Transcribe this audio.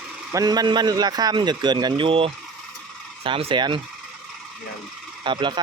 มันราคามันจะเกินกันอยู่300,000 ครับราคา